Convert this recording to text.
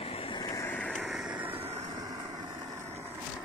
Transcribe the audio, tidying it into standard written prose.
(no speech)